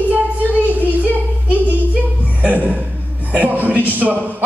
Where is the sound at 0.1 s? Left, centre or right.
Right.